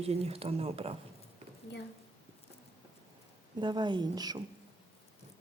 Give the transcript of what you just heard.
Її ніхто не обрав. Я. Давай іншу.